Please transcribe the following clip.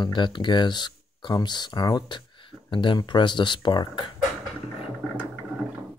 That gas comes out, and then press the spark.